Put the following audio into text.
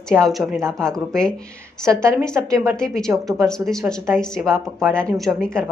આ ઉજવણીના ભાગરૂપે 17મી સપ્ટેમ્બરથી 2 ઓક્ટોબર સુધી સ્વચ્છતા હી સેવા પખવાડિયાની ઉજવણી કરવા.